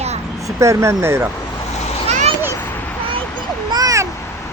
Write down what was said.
Süpermen Meyra. Hayır, Spiderman.